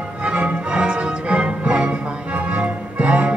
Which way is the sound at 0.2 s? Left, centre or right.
Right.